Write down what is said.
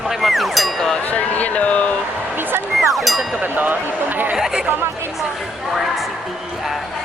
Kay mga pinsan ko. Shirley, hello! Pinsan mo ba ako? Pinsan ko ba to? Ay, Pamangkin mo. Sa Newport City.